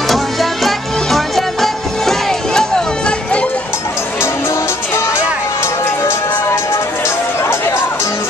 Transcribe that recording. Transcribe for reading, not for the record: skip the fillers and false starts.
Orange and black, orange and black, rainbow.